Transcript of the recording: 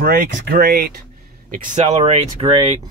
Brakes great, accelerates great.